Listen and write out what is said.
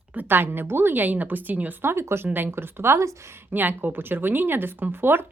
Питань не було, я її на постійній основі кожен день користувалась, ніякого почервоніння, дискомфорту.